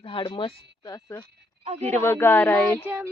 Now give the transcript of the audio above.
झाड मस्त असं हिरवगार आहे.